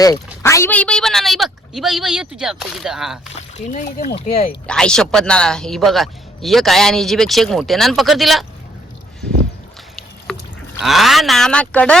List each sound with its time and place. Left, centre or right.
0.4 s speech: centre
3.7 s speech: left
4.6 s speech: centre
10.8 s speech: centre